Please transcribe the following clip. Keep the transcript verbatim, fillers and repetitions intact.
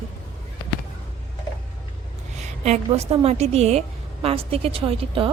এক বস্তা মাটি দিয়ে পাঁচ থেকে ছয়টি টব।